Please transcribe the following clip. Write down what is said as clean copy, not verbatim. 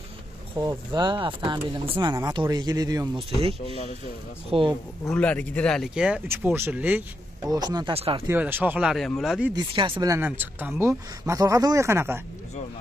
Xo'p, va avtomobilimizni mana motoriga keladigan bo'lsak, Xo'p, rullari gidrolika, 3 porshinlik. Shundan tashqari tevada shoxlari ham bo'ladi, diskasi bilan ham chiqqan bu. Motor ходовой qanaqa? Zo'r.